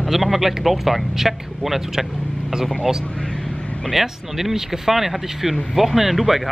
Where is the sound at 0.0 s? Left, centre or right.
Centre.